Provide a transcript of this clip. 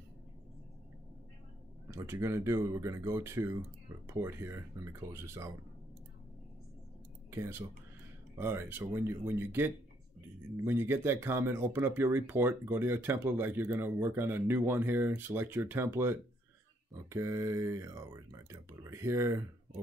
What you're going to do, we're going to go to report here. Let me close this out. Cancel. All right, so when you get that comment, open up your report, go to your template like you're going to work on a new one here. Select your template. Okay, oh, where's my template? Right here.